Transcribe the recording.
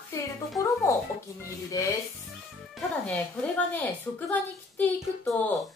ているところもお気に入りです。ただね、これがね、職場に着ていくと